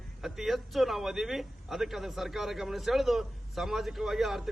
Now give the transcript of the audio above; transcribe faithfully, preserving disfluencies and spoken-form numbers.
ಅತಿ ಹೆಚ್ಚು ನಾವು ಅದೀವಿ. ಅದಕ್ಕೆ ಅದಕ್ಕೆ ಸರ್ಕಾರ ಗಮನ ಸೆಳೆದು ಸಾಮಾಜಿಕವಾಗಿ, ಆರ್ಥಿಕ.